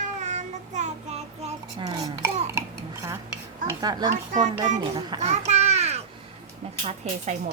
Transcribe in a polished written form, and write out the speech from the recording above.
นะคะ มันก็เริ่มข้นเริ่มเหนียวแล้วค่ะ นะคะ เทใส่หมด